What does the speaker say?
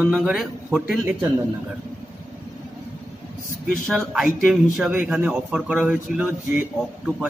চন্দননগরে hotel এ Chandannagar. Special item হিসাবে এখানে offer করা হয়েছিল যে অক্টোপাস।